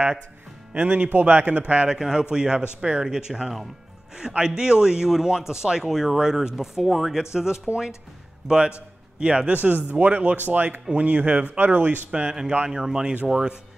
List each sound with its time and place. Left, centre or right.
0.7 s a man's voice: right
1.9 s a man's voice: centre
9.5 s speech: right
12.3 s speech: centre